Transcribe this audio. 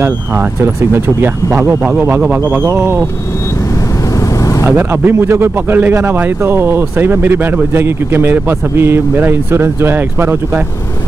हाँ चलो सिग्नल छूट गया, भागो भागो भागो भागो भागो। अगर अभी मुझे कोई पकड़ लेगा ना भाई तो सही में मेरी बैंड बज जाएगी, क्योंकि मेरे पास अभी मेरा इंश्योरेंस जो है एक्सपायर हो चुका है।